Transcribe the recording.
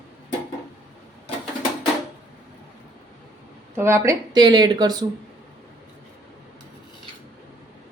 તો હવે આપણે તેલ એડ કરશું.